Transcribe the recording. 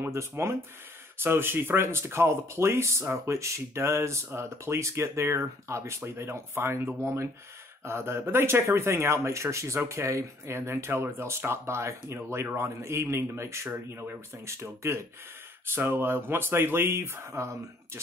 With this woman. So she threatens to call the police, which she does. The police get there. Obviously, they don't find the woman. But they check everything out, make sure she's okay, and then tell her they'll stop by, later on in the evening to make sure, everything's still good. So once they leave, just